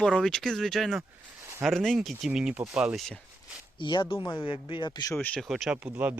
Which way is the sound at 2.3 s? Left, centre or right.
Centre.